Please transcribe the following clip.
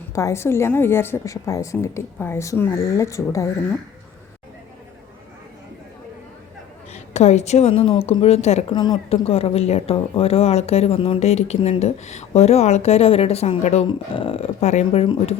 പായസം ഇല്ലയെന്നാണ് വിചാരിച്ചത്, പക്ഷേ പായസം കിട്ടി. പായസം നല്ല ചൂടായിരുന്നു. കഴിച്ച് വന്ന് നോക്കുമ്പോഴും തിരക്കണമൊന്നും ഒട്ടും കുറവില്ല കേട്ടോ. ഓരോ ആൾക്കാർ വന്നുകൊണ്ടേ ഇരിക്കുന്നുണ്ട്. ഓരോ ആൾക്കാരും അവരുടെ സങ്കടവും പറയുമ്പോഴും ഒരു